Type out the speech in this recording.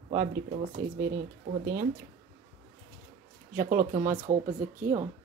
Vou abrir pra vocês verem aqui por dentro. Já coloquei umas roupas aqui, ó.